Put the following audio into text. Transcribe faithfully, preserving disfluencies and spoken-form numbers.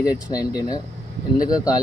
It's nineteen. ఎందుకు?